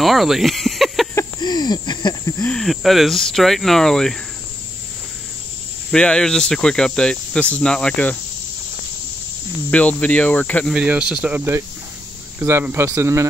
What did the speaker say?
Gnarly. That is straight gnarly. But yeah, here's just a quick update. This is not like a build video or cutting video. It's just an update because I haven't posted in a minute.